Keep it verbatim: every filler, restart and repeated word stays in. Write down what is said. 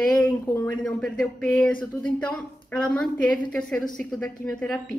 Bem, com ele não perdeu peso, tudo. Então, ela manteve o terceiro ciclo da quimioterapia.